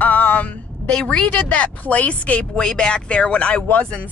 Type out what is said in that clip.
They redid that playscape way back there when I was in